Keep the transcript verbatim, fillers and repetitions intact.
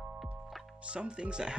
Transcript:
Some things that